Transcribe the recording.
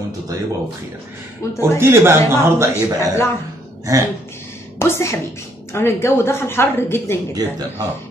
وانت طيبة وبخير. وانت قلت لي بقى النهارده إيه بقى؟ ها. بص يا حبيبي، أنا الجو دخل حر جدا جدا جدا.